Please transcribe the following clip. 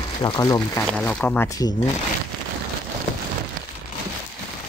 เราก็รวมกันแล้วเราก็มาทิ้ง